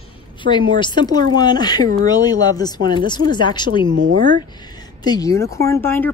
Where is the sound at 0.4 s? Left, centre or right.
Centre.